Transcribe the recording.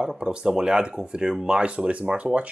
Para você dar uma olhada e conferir mais sobre esse smartwatch.